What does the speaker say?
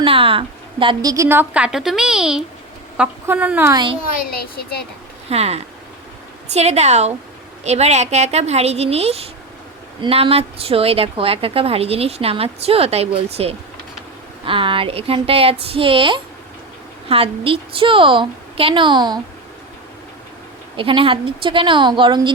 না। দাঁত দিয়ে কি নখ কাটো তুমি? কখনো নয়। ময়লা এসে যায় দাঁতে। হ্যাঁ, ছেড়ে দাও। এবার একা একা ভারী জিনিস নামাচ্ছ। এই দেখো, একা একা ভারী জিনিস নামাচ্ছ, তাই বলছে। আর এখানটায় আছে হাত দিচ্ছ কেন? এখানে হাত দিচ্ছ কেন? গরম জিনিস।